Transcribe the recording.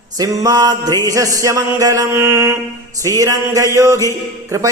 சிம்மாத்ரீசஸ்ய மங்களம். ஸ்ரீரங்கயோகி.